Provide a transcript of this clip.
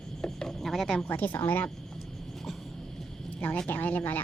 เราก็จะเติมขวดที่2เลยนะครับ เราได้แกะไว้เรียบร้อยแล้ว